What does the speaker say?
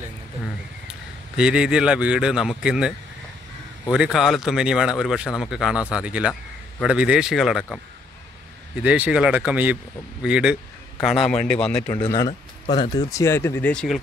ഈ രീതിയിലുള്ള വീട് നമുക്കിന്ന് ഒരു കാലത്തും ഇനി വേണം ഒരു പക്ഷേ നമുക്ക് കാണാൻ സാധിക്കില്ല. ഇവിടെ വിദേശികളടക്കം ഈ വീട് കാണാൻ വേണ്ടി വന്നിട്ടുണ്ട് എന്നാണ് പറയുന്നത്. തീർച്ചയായിട്ടും വിദേശികൾക്ക്.